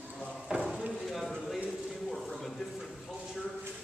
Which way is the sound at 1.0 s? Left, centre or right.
Centre.